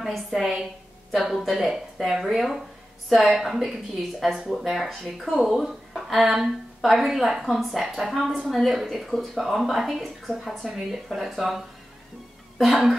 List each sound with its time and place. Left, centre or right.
0.0 s speech: centre